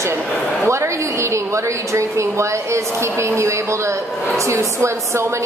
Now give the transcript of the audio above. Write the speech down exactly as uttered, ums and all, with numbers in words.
What are you eating? What are you drinking? What is keeping you able to, to swim so many